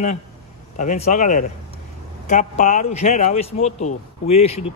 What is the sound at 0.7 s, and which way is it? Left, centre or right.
A man's voice, left.